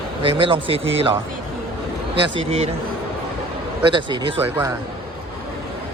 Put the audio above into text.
เองไม่ลอง CT เหรอ เนี่ย CT นะ เอ้ยแต่สีนี้สวยกว่า